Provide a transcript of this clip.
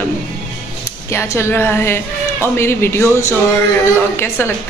क्या चल रहा है और मेरी वीडियोस और व्लॉग कैसा लगता।